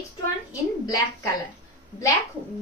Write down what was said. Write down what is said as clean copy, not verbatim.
Next one in black colour, black.